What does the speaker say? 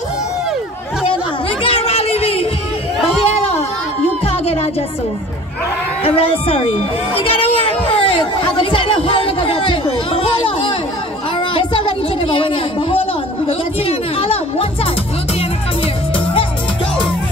Kiana. We got Raleigh Beach. But here, you can't get that just so. I'm really sorry. You gotta work for it. I can tell you how you gonna get to go. But hold on. All right. It's not ready to give away yet. But hold on. We gonna get to you. Hold on, one time. Luciana, come here. Hey. Go.